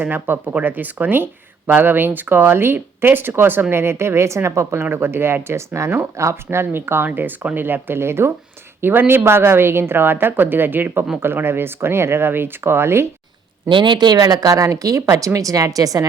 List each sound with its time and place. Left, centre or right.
0.0 s speech: right
13.9 s speech: right
14.2 s a woman's voice: right